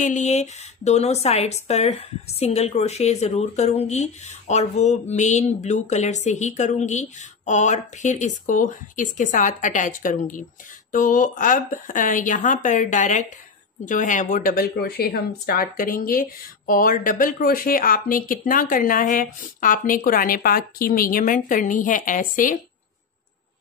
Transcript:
के लिए दोनों साइड्स पर सिंगल क्रोशे ज़रूर करूँगी और वो main blue colour से ही करूँगी और फिर इसको इसके साथ अटैच करूँगी। तो अब यहाँ पर डायरेक्ट जो है वो डबल क्रोशे हम स्टार्ट करेंगे। और डबल क्रोशे आपने कितना करना है, आपने कुरान पाक की मेजरमेंट करनी है ऐसे।